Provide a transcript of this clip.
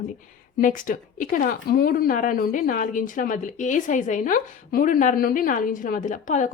Next ఇక్కడ 3.5 నుండి 4 ఇంచుల మధ్యలో ఏ సైజ్ అయినా 3.5 నుండి 4 ఇంచుల మధ్యలో.